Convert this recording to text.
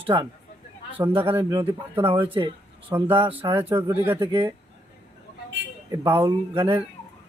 অনুষ্ঠান সন্ধ্যাকালীন বিনতি প্রার্থনা হয়েছে। সন্ধ্যা 6:30 ঘটিকা থেকে বাউল গানের।